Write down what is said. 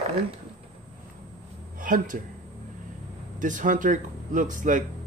And Hunter. This Hunter looks like